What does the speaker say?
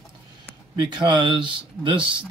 Because this